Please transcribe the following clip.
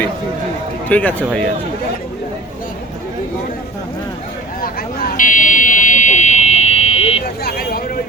ঠিক আছে ভাইয়া।